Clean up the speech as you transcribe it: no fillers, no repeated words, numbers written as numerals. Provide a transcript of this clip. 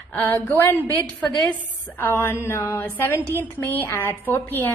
Go and bid for this on 17th May at 4 p.m.